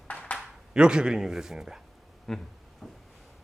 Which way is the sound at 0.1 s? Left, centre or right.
Left.